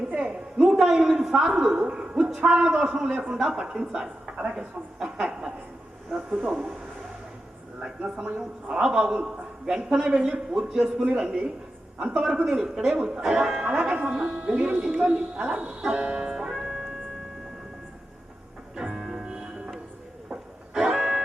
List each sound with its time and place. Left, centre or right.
0.2 s a sound: centre
0.8 s a man's voice: centre
1.2 s a sound: centre
1.5 s a man's voice: centre
5.0 s chuckle: centre
6.1 s speech: centre
7.8 s a man's voice: centre
14.7 s music: centre
18.9 s music: centre